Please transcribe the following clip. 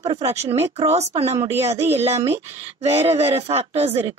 ஃப்ராக்ஷனுமே cross பண்ண முடியாது, எல்லாமே வேறு வேறு ஃபேக்டர்ஸ் இருக்குது.